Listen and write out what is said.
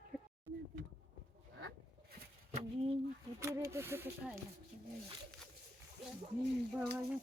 ডিম ফুটে রেখেছে কোথায়? ডিম বাবা।